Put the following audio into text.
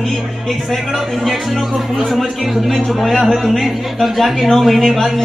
एक सैकड़ों इंजेक्शनों को खून समझ के खुद में चुभोया है तूने, तब जाके 9 महीने बाद।